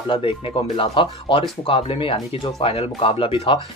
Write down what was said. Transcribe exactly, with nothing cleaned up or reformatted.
देखने को मिला था। और इस मुकाबले में यानी कि जो फाइनल मुकाबला भी था।